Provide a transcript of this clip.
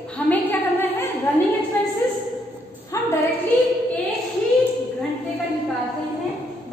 हमें क्या करना है, रनिंग एक्सपेंसेस हम डायरेक्टली एक ही घंटे का निकालते हैं।